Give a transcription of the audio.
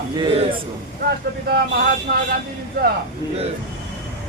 राष्ट्रपिता महात्मा गांधीजींचा.